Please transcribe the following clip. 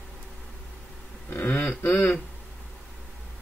Mm-mm.